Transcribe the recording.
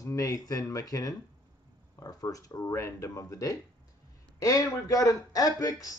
Nathan MacKinnon, our first random of the day. And we've got an Epics.